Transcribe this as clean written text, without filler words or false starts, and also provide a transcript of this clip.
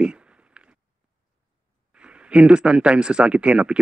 Hindustan Times sütsa kithe no pikeu.